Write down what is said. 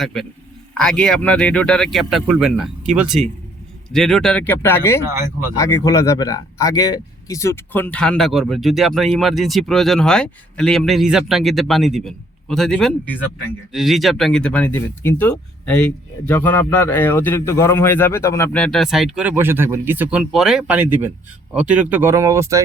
থাকবেন। আগে আপনার রেডিয়েটরের ক্যাপটা খুলবেন না। কি বলছি? রেডিয়েটরের ক্যাপটা আগে খোলা যাবে না। আগে কিছুক্ষণ ঠান্ডা করবেন। যদি আপনার ইমার্জেন্সি প্রয়োজন হয় তাহলে আপনি রিজার্ভ ট্যাঙ্কিতে পানি দিবেন। কোথায় দিবেন? রিজার্ভ ট্যাঙ্কে। রিজার্ভ ট্যাঙ্কিতে পানি দিবেন। কিন্তু এই যখন আপনার অতিরিক্ত গরম হয়ে যাবে তখন আপনি একটা সাইড করে বসে থাকবেন, কিছুক্ষণ পরে পানি দিবেন। অতিরিক্ত গরম অবস্থায়।